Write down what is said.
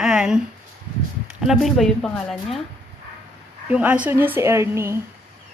Annabelle ba yung pangalan niya? Yung aso niya si Ernie.